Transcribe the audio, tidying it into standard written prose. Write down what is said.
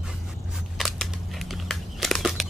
(no speech)